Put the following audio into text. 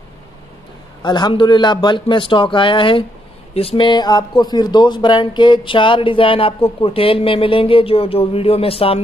अल्हम्दुलिल्लाह बल्क में स्टॉक आया है। इसमें आपको फिरदौस ब्रांड के 4 डिज़ाइन आपको कोटेल में मिलेंगे जो वीडियो में सामने।